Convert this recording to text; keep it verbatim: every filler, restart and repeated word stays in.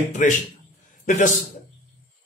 Titration. Let us.